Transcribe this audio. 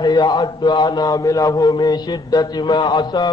يعض أنامله من شدة ما أصاب.